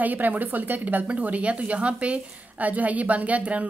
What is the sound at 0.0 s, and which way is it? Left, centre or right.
A woman's voice, right.